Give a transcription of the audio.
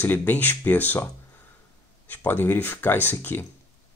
Ele bem espesso, ó. Vocês podem verificar isso aqui.